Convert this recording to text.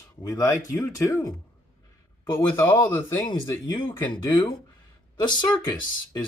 We like you too. But with all the things that you can do, the circus is